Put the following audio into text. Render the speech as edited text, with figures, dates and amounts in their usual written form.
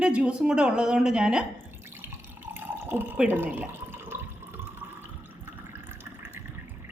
ജ്യൂസും കൂടെ ഉള്ളതുകൊണ്ട് ഞാൻ ഉപ്പിടുന്നില്ല.